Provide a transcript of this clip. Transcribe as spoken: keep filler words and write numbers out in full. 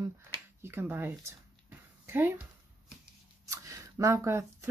You can buy it. Okay, now I've got